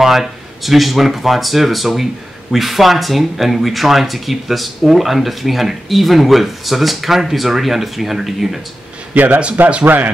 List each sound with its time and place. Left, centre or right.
0.0 s speech: centre
9.1 s a man's voice: right